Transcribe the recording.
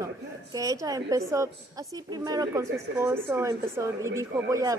Que ella empezó así primero con su esposo, empezó y dijo, voy a